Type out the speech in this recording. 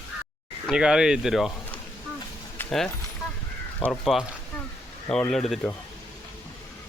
നീ കാറ് കഴുകി തരുമോ? ഏ, ഉറപ്പാ? വെള്ളം എടുത്തിട്ടോ.